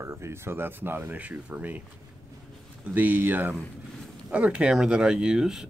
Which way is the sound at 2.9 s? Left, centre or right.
Right.